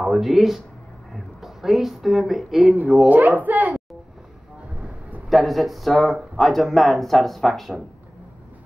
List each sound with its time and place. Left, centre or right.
0.0 s speech: centre
3.1 s a woman's voice: right
4.7 s a sound: centre
5.3 s speech: centre